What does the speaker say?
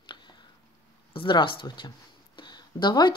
Здравствуйте! Давайте.